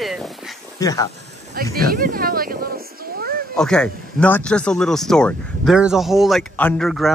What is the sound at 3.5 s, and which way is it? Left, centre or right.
Speech, centre.